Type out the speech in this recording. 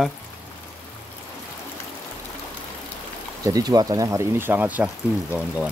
Jadi cuacanya hari ini sangat syahdu kawan-kawan.